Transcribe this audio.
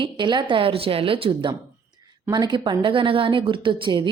ఎలా తయారు చేయాలో చూద్దాం. మనకి పండగ అనగానే గుర్తొచ్చేది.